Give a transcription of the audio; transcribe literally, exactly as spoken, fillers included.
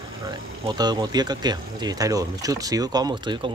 Đấy, motor, motiếc các kiểu chỉ thay đổi một chút xíu, có một thứ công.